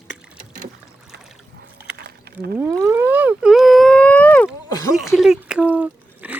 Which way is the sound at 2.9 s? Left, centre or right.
Right.